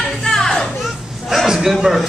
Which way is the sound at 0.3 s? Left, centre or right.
Centre.